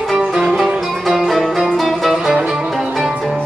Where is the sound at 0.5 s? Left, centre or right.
Centre.